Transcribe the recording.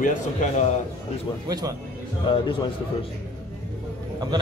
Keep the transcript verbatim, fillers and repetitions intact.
We have some kind of this one. Which one? Uh, this one is the first. I'm gonna.